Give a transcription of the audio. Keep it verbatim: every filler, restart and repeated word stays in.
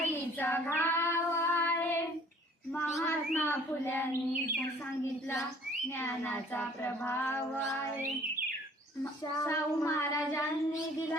चा घाव आहे. महात्मा फुल्यांनी सांगितला ज्ञानाचा प्रभाव आहे. शाहू महाराजांनी दिला.